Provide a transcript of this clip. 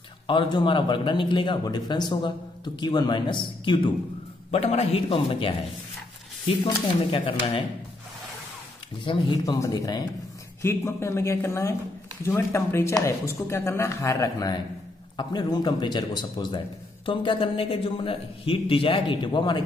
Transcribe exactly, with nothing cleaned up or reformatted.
और जो हमारा वर्क डन निकलेगा वो डिफरेंस होगा, तो Q one minus Q two. But हमारा हीट पंप में क्या है, हीट पंप में हमें क्या करना है, जैसे हम हीट पंप में देख रहे हैं, हीट पंप में हमें क्या करना है, जो हमारा टेम्परेचर है उसको क्या करना है, हायर रखना है अपने रूम टेम्परेचर को, सपोज that. तो हम क्या करने के जो हमारा heat desired heat है वो हमारे।